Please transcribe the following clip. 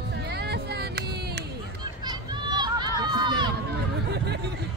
Yes, Annie!